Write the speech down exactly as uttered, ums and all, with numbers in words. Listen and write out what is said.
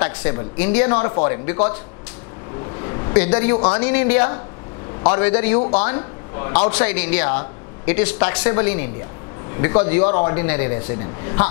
Taxable, Indian or foreign, because whether you earn in India or whether you earn outside India, it is taxable in India because you are ordinary resident. हाँ.